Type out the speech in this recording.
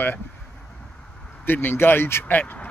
I didn't engage at